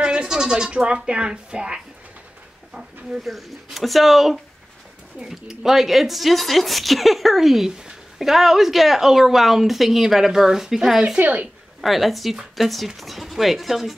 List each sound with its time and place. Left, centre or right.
0.0 s speech: right
3.3 s a woman's voice: centre
11.1 s speech: right
11.8 s speech: centre